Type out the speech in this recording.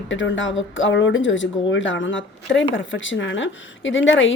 ഇട്ടിട്ടുണ്ട്. അവളോടും ചോദിച്ചു ഗോൾഡ് ആണോന്ന്. അത്രയും പെർഫെക്ഷനാണ്. ഇതിന്റെ റേറ്റ്.